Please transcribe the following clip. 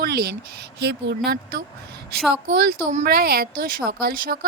বললেন, হে পুণ্যার্থ সকল, তোমরা এত সকাল সকাল।